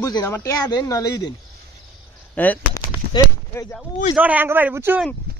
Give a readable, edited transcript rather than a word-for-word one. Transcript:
বুঝিন আমার টেহা দেন নাহলে ই দেন। এই ওই জড় হ্যাং বাড়ি বুঝছুন।